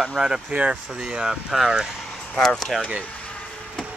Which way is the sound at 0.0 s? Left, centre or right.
Centre.